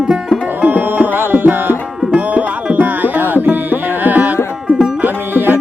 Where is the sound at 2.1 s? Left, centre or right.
Right.